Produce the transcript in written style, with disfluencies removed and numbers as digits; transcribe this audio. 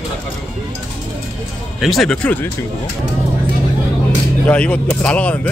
MC 몇 킬로지 지금 그거? 야, 이거 옆에 날아가는데?